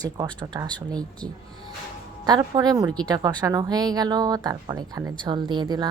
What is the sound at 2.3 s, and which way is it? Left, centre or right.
A woman's voice, centre.